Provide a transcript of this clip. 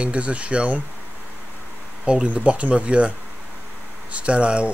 Fingers as shown, holding the bottom of your sterile